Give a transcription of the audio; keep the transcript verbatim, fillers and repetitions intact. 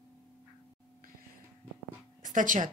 Стачат.